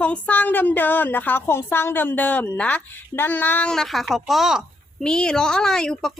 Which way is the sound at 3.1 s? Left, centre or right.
Left.